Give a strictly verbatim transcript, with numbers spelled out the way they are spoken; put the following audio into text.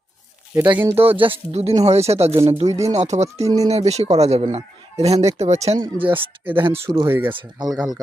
এটা কিন্তু জাস্ট দুদিন হয়েছে, তার জন্য দুই দিন অথবা তিন দিনের বেশি করা যাবে না। এ দেখেন দেখতে পাচ্ছেন, জাস্ট এ দেখেন শুরু হয়ে গেছে হালকা হালকা।